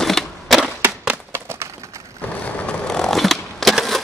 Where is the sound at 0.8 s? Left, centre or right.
Right.